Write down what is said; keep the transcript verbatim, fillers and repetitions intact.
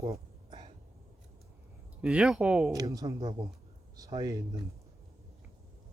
예호. 경상도하고 사이에 있는.